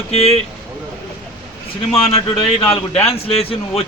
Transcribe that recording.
Cinema నటుడై 4 డ్యాన్స్లు వేసి నువ్వు.